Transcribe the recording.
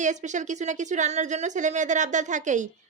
Special কিছু না কিছু রান্নার জন্য ছেলে মেয়েদের আবদার থাকেই।